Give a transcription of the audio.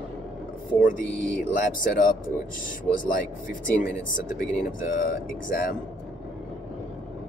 For the lab setup, which was like 15 minutes at the beginning of the exam.